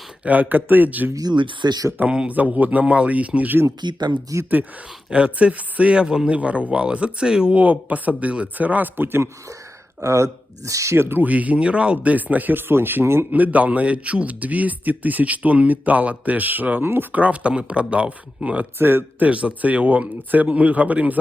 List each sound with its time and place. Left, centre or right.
0.3 s a man's voice: right
2.0 s a man's voice: right
2.3 s a man's voice: right
4.3 s speech: right
5.1 s a man's voice: right
7.5 s a man's voice: right
9.0 s speech: right
10.0 s speech: right
10.9 s speech: right
11.2 s a man's voice: right
12.1 s speech: right
13.3 s a man's voice: right
18.8 s speech: right
19.3 s a man's voice: right